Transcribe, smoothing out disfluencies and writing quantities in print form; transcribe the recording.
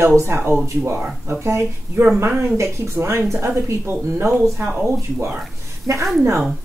Knows how old you are, okay? Your mind that keeps lying to other people knows how old you are. Now, I know.